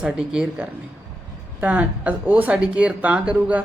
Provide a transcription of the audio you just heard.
ساڈی کیئر کرنی۔ تاں اوہ ساڈی کیئر تاں کرو گا۔